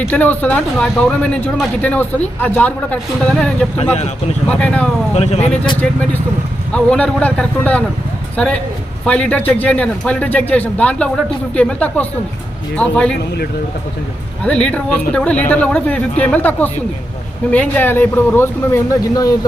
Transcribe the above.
ఇట్లనే వస్తుంది అంటున్నాం. ఆ గవర్నమెంట్ నుంచి కూడా మాకు ఇట్లనే వస్తుంది, ఆ జార్ కూడా కరెక్ట్ ఉంటుందని నేను చెప్తున్నాను. మాకైనా మేనేజర్ స్టేట్మెంట్ ఇస్తున్నాం. ఆ ఓనర్ కూడా అది కరెక్ట్ ఉంటుంది అన్నాడు. సరే 5 లీటర్ చెక్ చేయండి అన్నాడు. 5 లీటర్ చెక్ చేసాం, దాంట్లో కూడా 250 ml తక్కువ వస్తుంది. ఆ 5 లీటర్ అదే లీటర్ పోసుకుంటే కూడా లీటర్లో కూడా 50 ml తక్కువ వస్తుంది. మేము ఏం చేయాలి ఇప్పుడు? రోజుకు మేము ఎన్నో గిన్నె.